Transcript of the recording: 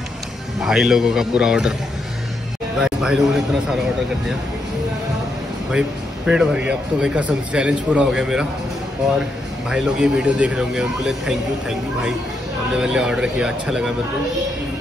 भाई लोगों का पूरा ऑर्डर, भाई लोगों ने इतना सारा ऑर्डर कर दिया भाई, पेट भर गया अब तो भाई, कसम चैलेंज पूरा हो गया मेरा। और भाई लोग ये वीडियो देख रहे होंगे, उनके लिए thank you, thank you भाई, हमने मेरे लिए ऑर्डर किया, अच्छा लगा मेरे को।